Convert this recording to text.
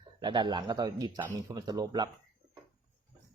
และด้านหลังก็ต้อง23 มิลเพราะมัน slope รับ